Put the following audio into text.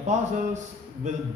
Apostles will